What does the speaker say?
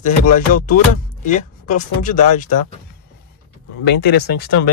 Tem regulagem de altura e profundidade, tá? Bem interessante também.